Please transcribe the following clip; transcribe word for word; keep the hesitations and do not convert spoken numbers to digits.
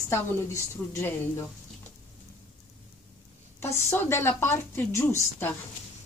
Stavano distruggendo. Passò dalla parte giusta.